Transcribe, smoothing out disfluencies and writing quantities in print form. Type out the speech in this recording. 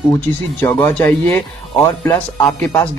ऊंची सी जगह चाहिए और प्लस आपके पास।